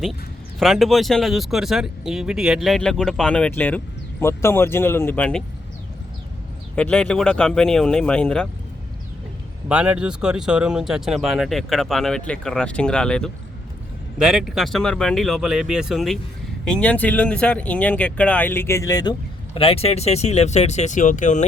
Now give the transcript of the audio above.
Front పొజిషన్లో చూసుకోరు sir. వీటి హెడ్ లైట్లకు కూడా పాన పెట్టలేరు, మొత్తం ఒరిజినల్ ఉంది బండి. హెడ్ లైట్లు కూడా కంపెనీ ఉన్నాయి మహీంద్రా. బానెట్ చూసుకోరు, షోరూమ్ నుంచి వచ్చిన బానెట్, ఎక్కడ పాన పెట్టలే, ఎక్కడ రస్టింగ్ రాలేదు. డైరెక్ట్ కస్టమర్ బండి. లోపల ఏబిఎస్ ఉంది. ఇంజన్ సీల్ ఉంది సార్. ఇంజన్కి ఎక్కడ ఆయిల్ లీకేజ్ లేదు. రైట్ సైడ్ చేసి, లెఫ్ట్ సైడ్ చేసి ఓకే ఉన్నాయి.